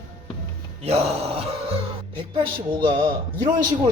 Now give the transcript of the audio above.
이야, 185가 이런 식으로.